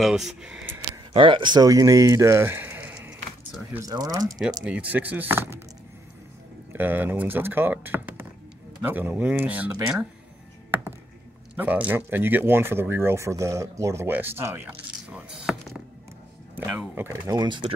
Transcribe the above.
Those. All right, so you need. So here's Elrond. Yep, need sixes. No wounds, that's cocked. Nope. Still no wounds. And the banner. Nope. 5, nope. And you get 1 for the reroll for the Lord of the West. Oh, yeah. So let's... No. Okay, no wounds for the